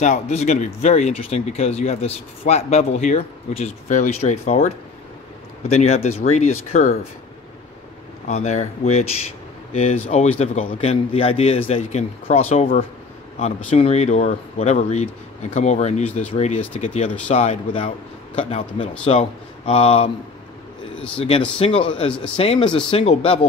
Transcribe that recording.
Now, this is going to be very interesting because you have this flat bevel here, which is fairly straightforward, but then you have this radius curve on there, which is always difficult. Again, the idea is that you can cross over on a bassoon reed or whatever reed and come over and use this radius to get the other side without cutting out the middle. So it's again, same as a single bevel.